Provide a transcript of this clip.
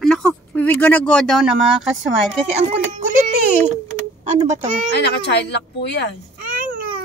Nako, we gonna go down na, mga kasmile. Kasi ang kulit-kulit eh. Ano ba to? Ay, naka-child lock po yan.